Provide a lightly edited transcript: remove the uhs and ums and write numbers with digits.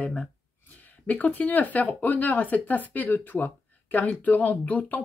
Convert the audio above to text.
Mais continue à faire honneur à cet aspect de toi, car il te rend d'autant